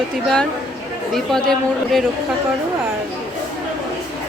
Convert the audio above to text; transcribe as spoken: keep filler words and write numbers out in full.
প্রতিবার বিপদে মোরে রক্ষা করো আর।